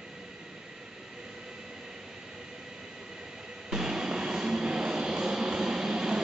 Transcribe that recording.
(no speech)